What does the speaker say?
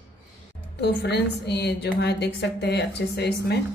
तो फ्रेंड्स ये जो है देख सकते हैं अच्छे से इसमें।